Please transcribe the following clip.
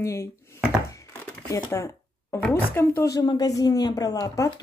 Это в русском тоже магазине я брала.